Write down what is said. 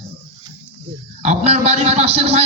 আপনার বাড়ির পাশের ভাই।